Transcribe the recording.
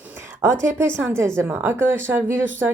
ATP sentezleme. Arkadaşlar, virüsler.